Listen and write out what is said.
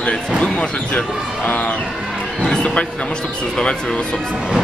Вы можете приступать к тому, чтобы создавать своего собственного.